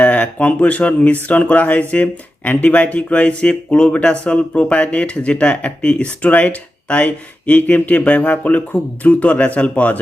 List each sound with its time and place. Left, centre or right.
0.0 s speech: left